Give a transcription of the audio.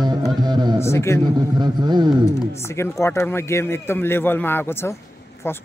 Second क्वार्टरमा game एकदम लेभलमा आएको छ। फर्स्ट।